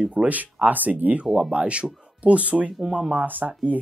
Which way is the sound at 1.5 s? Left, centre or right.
Right.